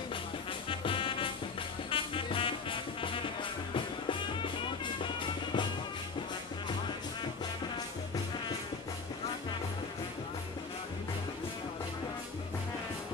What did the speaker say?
(no speech)